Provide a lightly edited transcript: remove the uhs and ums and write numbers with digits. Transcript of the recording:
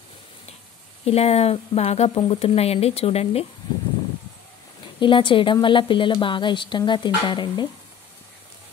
ఇలా బాగా పొంగుతున్నాయండి చూడండి. ఇలా చేయడం వల్ల పిల్లలు బాగా ఇష్టంగా తింటారండి.